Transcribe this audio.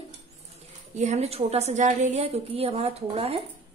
ये हमने छोटा सा जार ले लिया क्योंकि ये हमारा थोड़ा है।